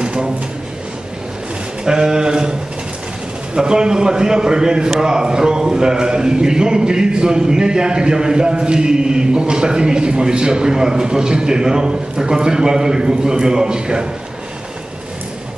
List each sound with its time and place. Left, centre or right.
0.0 s drawer open or close: right
1.9 s a man's voice: centre
3.5 s a man's voice: centre